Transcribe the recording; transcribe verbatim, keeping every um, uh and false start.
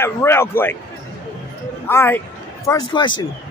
Real quick. All right, first question.